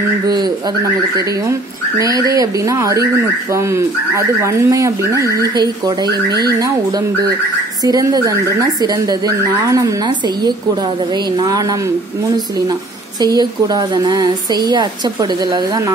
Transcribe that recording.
அன்பு, அது நமக்கு தெரியும். மேதை அப்படின்னா அறிவு நுட்பம், அது வன்மை அப்படின்னா ஈகை கொடை, மெய்னா உடம்பு, சிறந்ததன்றுனா சிறந்தது, நாணம்னா செய்யக்கூடாதவை, நாணம் மூணு சொல்லினா செய்யக்கூடாதன, செய்ய அச்சப்படுதல், அதுதான்.